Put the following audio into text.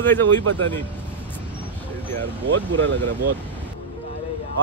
कैसा वही पता नहीं। Shit यार, बहुत बुरा लग रहा है, बहुत।